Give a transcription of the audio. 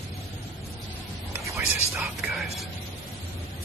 The voices stopped, guys.